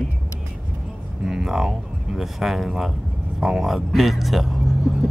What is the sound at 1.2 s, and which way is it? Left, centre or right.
Speech, centre.